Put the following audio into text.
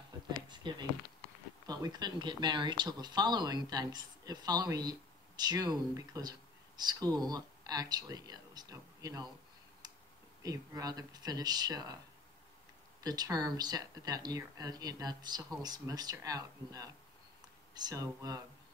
For Thanksgiving. But we couldn't get married till the following June because of school. Actually, it was no, you know, he'd rather finish the terms that year, that's the whole semester out. And so.